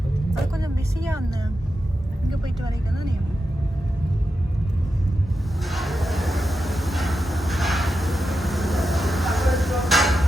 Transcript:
அது கொஞ்சம் பிஸியாக அந்த இங்கே போயிட்டு வரைக்கும் தான்.